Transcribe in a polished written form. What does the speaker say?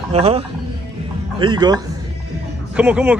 Uh-huh. There you go. Come on, come on.